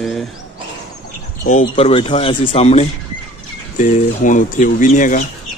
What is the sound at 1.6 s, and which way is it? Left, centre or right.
Speech, left.